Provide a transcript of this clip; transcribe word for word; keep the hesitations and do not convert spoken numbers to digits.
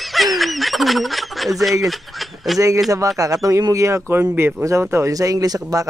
Sa English. Sa English sa baka katong imo giya corned beef. Unsa man to? Sa English sa baka.